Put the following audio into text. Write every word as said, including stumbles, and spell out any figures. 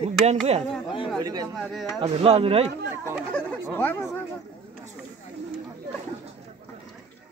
म बिहान गइहाल्छु। हजुर ल हजुर है।